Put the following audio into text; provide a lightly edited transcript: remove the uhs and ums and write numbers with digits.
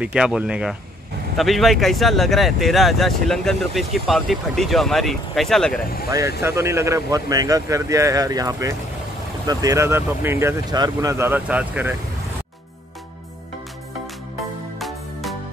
क्या बोलने का। तबिश भाई कैसा लग रहा है 13,000 श्रीलंकन रुपीस की पावती फटी जो हमारी, कैसा लग रहा है? भाई अच्छा तो नहीं लग रहा है, बहुत महंगा कर दिया है यार यहाँ पे। इतना 13,000 तो अपने इंडिया से 4 गुना ज़्यादा चार्ज कर रहे हैं।